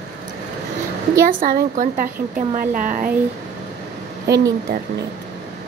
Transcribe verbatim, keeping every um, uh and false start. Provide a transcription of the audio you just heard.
Ya saben cuánta gente mala hay en internet.